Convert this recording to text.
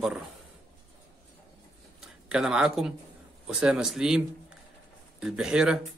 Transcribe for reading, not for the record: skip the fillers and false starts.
بره. كان معاكم أسامة سليم، البحيرة.